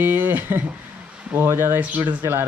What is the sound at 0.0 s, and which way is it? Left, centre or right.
Speech, right.